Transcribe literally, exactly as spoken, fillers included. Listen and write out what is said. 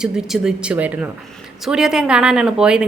ഉദിച്ചുദിച്ചു വരുന്നത്. സൂര്യോദയം കാണാനാണ് പോയത്.